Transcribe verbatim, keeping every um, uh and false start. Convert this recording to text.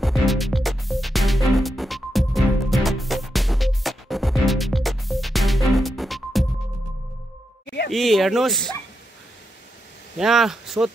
यी हेर्नुहोस्, यहाँ।